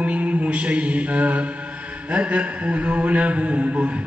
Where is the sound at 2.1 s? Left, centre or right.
Right.